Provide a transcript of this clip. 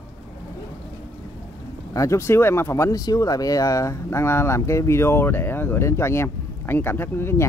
Chút xíu em phỏng vấn chút xíu, tại vì đang làm cái video để gửi đến cho anh em. Anh cảm thấy cái nhà.